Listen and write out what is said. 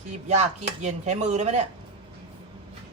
คีบยากคีบเย็นใช้มือได้ไหมเนี่ย